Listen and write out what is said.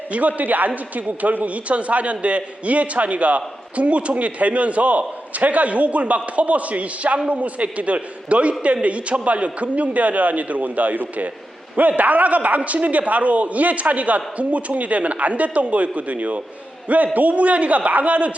이것들이 안 지키고 결국 2004년도에 이해찬이가 국무총리 되면서 제가 욕을 막 퍼붓어요. 이 쌍놈의 새끼들, 너희 때문에 2008년 금융대란이 들어온다 이렇게. 왜 나라가 망치는 게 바로 이해찬이가 국무총리 되면 안 됐던 거였거든요. 왜 노무현이가 망하는